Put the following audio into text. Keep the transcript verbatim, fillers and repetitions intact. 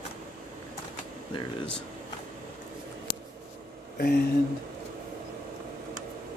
There it is. And